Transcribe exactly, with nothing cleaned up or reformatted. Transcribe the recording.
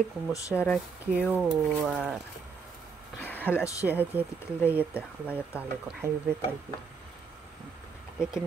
ومشاركة و هالاشياء هذه هذه كلياتها. الله يرضى عليكم حبيبات قلبي. لكن.